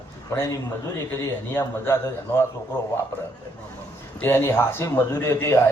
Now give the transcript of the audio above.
પણ એની મજૂરી કરી એની આ મજા છે, એનો આ છોકરો વાપરે છે. તે એની હાસી મજૂરી હતી.